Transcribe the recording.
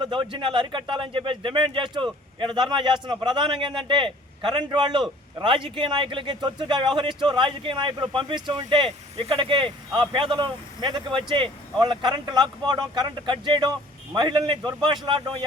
దౌర్జన్యాలు అరికట్టాలని చెప్పేసి డిమాండ్ చేస్తూ ఇక్కడ ధర్నా చేస్తున్నాం. ప్రధానంగా ఏంటంటే కరెంటు వాళ్ళు రాజకీయ నాయకులకి తొత్తుగా వ్యవహరిస్తూ రాజకీయ నాయకులు పంపిస్తూ ఉంటే ఇక్కడికి ఆ పేదల మీదకి వచ్చి వాళ్ళ కరెంటు లాక్కుపోవడం, కరెంటు కట్ చేయడం, మహిళల్ని దుర్భాషలాడడం.